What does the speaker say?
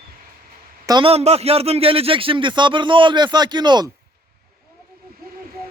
Tamam bak yardım gelecek şimdi. Sabırlı ol ve sakin ol.